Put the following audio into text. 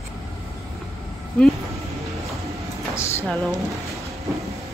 Shalom.